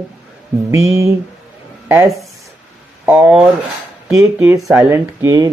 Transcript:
B, S और के silent के।